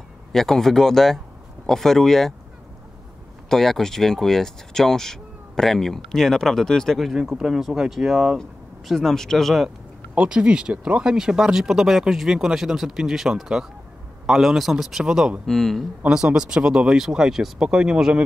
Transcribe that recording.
Jaką wygodę oferuje, to jakość dźwięku jest wciąż premium. Nie, naprawdę, to jest jakość dźwięku premium. Słuchajcie, ja przyznam szczerze, oczywiście, trochę mi się bardziej podoba jakość dźwięku na 750, ale one są bezprzewodowe. One są bezprzewodowe i słuchajcie, spokojnie możemy